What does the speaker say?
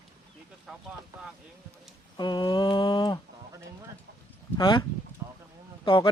นี่ก็ชาวบ้านสร้างเอง อ๋อ ต่อกันเองวะนะ ฮะ ต่อกันเอง ต่อกัน